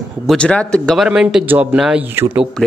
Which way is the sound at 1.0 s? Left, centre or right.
Centre.